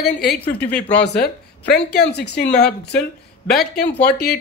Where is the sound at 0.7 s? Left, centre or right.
Centre.